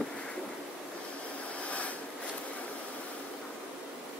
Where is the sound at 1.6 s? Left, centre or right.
Left.